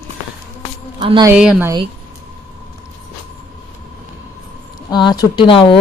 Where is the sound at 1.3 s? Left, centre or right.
Centre.